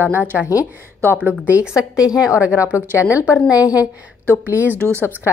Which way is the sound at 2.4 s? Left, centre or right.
Right.